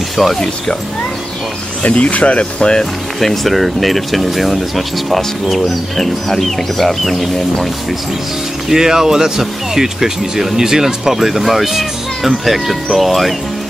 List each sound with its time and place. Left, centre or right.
0.2 s speech: centre
1.8 s speech: left
2.8 s speech: centre
8.6 s speech: centre